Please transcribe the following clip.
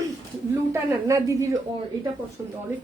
ব্লুটা না, না দিদির এটা পছন্দ, অলিভ।